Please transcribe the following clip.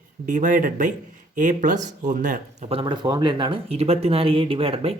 Divided by A plus 1. അപ്പോൾ നമ്മുടെ formula എന്താണ്? 24 A divided by